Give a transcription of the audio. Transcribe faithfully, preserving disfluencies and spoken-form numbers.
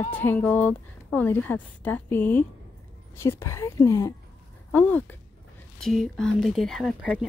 Tangled. Oh, and they do have Steffi. She's pregnant. Oh, look. Do you, um, they did have a pregnant